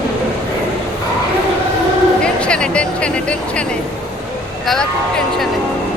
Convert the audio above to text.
টেনশনে টেনশনে টেনশনে, দাদা খুব টেনশনে।